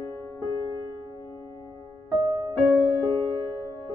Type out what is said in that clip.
(no speech)